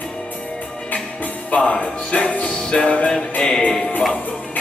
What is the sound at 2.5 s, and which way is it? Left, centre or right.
Music, centre.